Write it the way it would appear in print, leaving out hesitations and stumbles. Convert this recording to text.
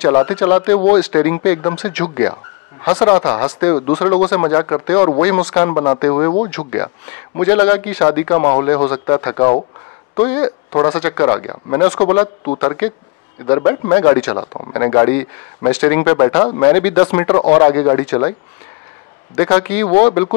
चलाते चलाते वो स्टीयरिंग पे एकदम से झुक गया। हंस रहा था, हंसते दूसरे लोगों से मजाक करते और वही मुस्कान बनाते हुए वो झुक गया। मुझे लगा कि शादी का माहौल है, हो सकता है थका हो, तो ये थोड़ा सा चक्कर आ गया। मैंने उसको बोला तू उतर के इधर बैठ, मैं गाड़ी चलाता हूँ। मैं स्टीयरिंग पे बैठा, मैंने भी 10 मीटर और आगे गाड़ी चलाई, देखा कि वो बिल्कुल।